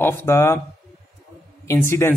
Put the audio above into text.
Of the incidence.